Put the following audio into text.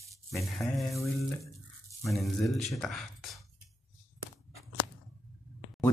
بنحاول ما ننزلش تحت.